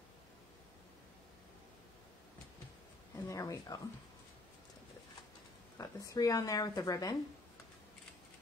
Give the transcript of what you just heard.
And there we go. Got the three on there with the ribbon.